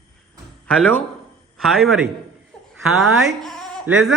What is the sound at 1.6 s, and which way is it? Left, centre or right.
A man's voice, centre.